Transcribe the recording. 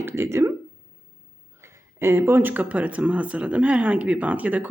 Ekledim. Boncuk aparatımı hazırladım. Herhangi bir bant ya da